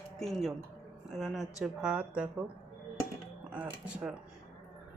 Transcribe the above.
তিনজন। এখানে হচ্ছে ভাত, দেখো। আচ্ছা।